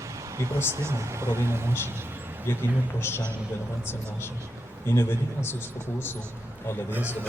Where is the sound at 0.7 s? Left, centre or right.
Right.